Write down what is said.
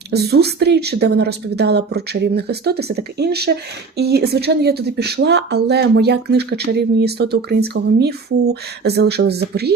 Зустріч, де вона розповідала про чарівних істот і все таке інше. І, звичайно, я туди пішла, але моя книжка "Чарівні істоти українського міфу" залишилась в Запоріжжі.